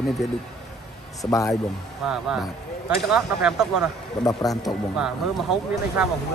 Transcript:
នេះវាដូចសបាយបង។ បាទបាទហើយទាំងអស់15តុបងណា? 15តុបង។ បាទមើលម្ហូបមានអីខ្លះបង?